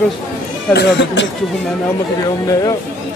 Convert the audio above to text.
بحال هادو كما كتشوفوا معنا هما كيبيعوا هنايا.